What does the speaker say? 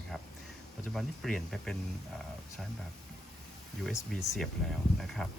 ครับ ปัจจุบันนี้เปลี่ยนไปเป็นใช้แบบ USB เสียบแล้วนะครับ